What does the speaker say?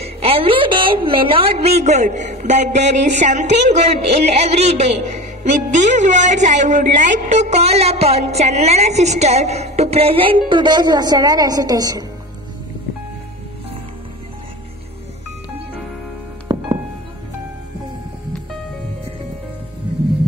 Every day may not be good, but there is something good in every day. With these words, I would like to call upon Chandana sister to present today's Vachana recitation.